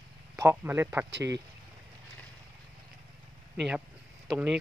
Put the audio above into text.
เพาะเมล็ดผักชี นี่ครับ ตรงนี้